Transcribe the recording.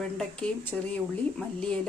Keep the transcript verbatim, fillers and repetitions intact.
വെണ്ടയ്ക്കയും ചെറിയ ഉള്ളി, മല്ലിയില.